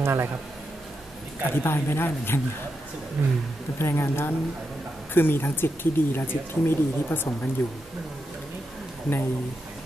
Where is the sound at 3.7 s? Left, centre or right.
Left.